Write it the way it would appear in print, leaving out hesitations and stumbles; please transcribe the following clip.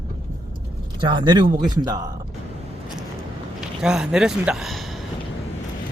자, 내려보겠습니다. 자, 내렸습니다.